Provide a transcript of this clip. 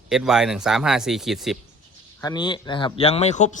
SY 1354-10 คันนี้นะครับยังไม่ครบ